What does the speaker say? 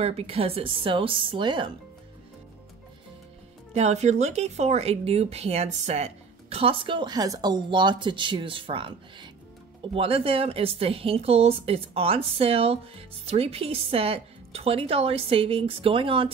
Because it's so slim. Now, if you're looking for a new pan set, Costco has a lot to choose from. One of them is the Henckels. It's on sale. It's three-piece set, $20 savings, going on.